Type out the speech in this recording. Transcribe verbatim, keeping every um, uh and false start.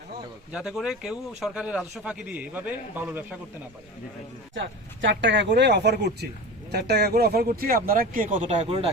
যাতে করে কেউ সরকারের রাজস্ব ফাঁকি দিয়ে এভাবে বালুর ব্যবসা করতে না পারে। চার টাকা করে অফার করছি, চার টাকা করে অফার করছি, আপনারা কে কত টাকা করে?